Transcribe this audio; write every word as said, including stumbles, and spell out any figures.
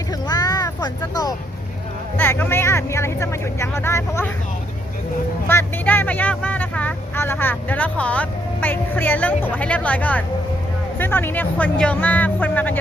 ถึงว่าฝนจะตก แต่ก็ไม่อาจมีอะไรที่จะมาหยุดยั้งเราได้ เพราะว่า บัตรนี้ได้มายากมากนะคะ เอาละค่ะ เดี๋ยวเราขอไปเคลียร์เรื่องตั๋วให้เรียบร้อยก่อน ซึ่งตอนนี้เนี่ยคนเยอะมาก คนมากันเยอะ